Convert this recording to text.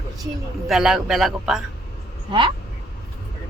Belakopa. হ্যাঁ।